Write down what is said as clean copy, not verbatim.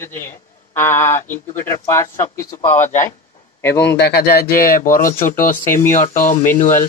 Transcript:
যে incubator parts সবকিছু পাওয়া যায় এবং দেখা যায় যে বড় ছোট semi auto manual.